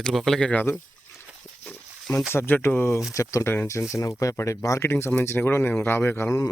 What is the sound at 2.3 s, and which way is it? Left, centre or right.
Speech, left.